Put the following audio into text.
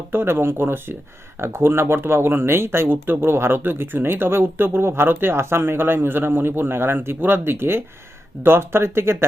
এবং কোনো ঘূর্ণাবর্ত বা ওগুলো নেই, তাই উত্তর পূর্ব ভারতেও কিছু নেই। তবে উত্তর পূর্ব ভারতে আসাম, মেঘালয়, মিজোরাম, মণিপুর, নাগাল্যান্ড, ত্রিপুরার দিকে 10 তারিখ থেকে